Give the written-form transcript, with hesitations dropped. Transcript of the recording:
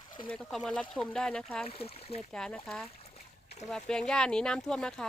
คุณแม่ก็เข้ามารับชมได้นะคะ คุณแม่จ๋านะคะ แต่ว่าแปลงหญ้าหนีน้ำท่วมนะคะ